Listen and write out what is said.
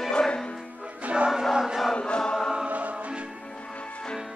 La la la la.